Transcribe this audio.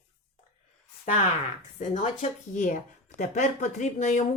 Так, синочок є. Тепер потрібно йому.